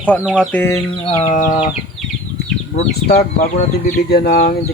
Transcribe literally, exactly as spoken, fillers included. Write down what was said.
Nung ating uh, broodstock bago natin bibigyan ng.